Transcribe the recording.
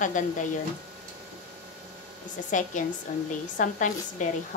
Kaganda yun. It's a seconds only. Sometimes it's very hard.